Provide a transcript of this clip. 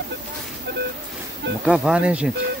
Vamos cavar, né, gente?